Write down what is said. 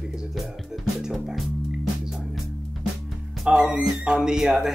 Because of the tilt back design there. On the